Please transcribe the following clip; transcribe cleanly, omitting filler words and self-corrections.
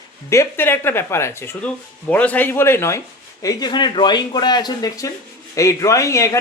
ডেপথের একটা ব্যাপার আছে, শুধু বড় সাইজ বলেই নয়। এই যেখানে ড্রয়িং করা আছেন দেখছেন, এই ড্রয়িং এখানে।